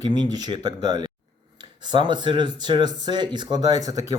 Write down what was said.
Міндіча і так далі. Саме через це і складається таке.